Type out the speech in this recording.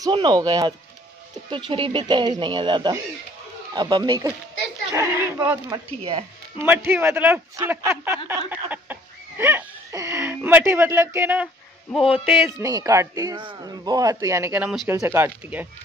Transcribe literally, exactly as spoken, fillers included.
सुन हो गए हाथ तो, तो छुरी भी तेज नहीं है ज़्यादा। अब अम्मी का छुरी भी बहुत मट्ठी है। मट्ठी मतलब मट्ठी मतलब के ना वो तेज़ नहीं काटती, बहुत यानी कि ना मुश्किल से काटती है।